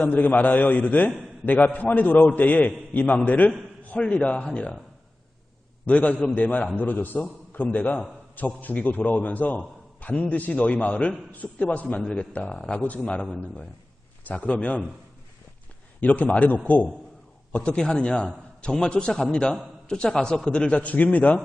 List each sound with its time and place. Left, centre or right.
0.0 s a man's voice: left
5.8 s a man's voice: centre
12.8 s a man's voice: left
14.3 s a man's voice: centre
16.0 s a man's voice: left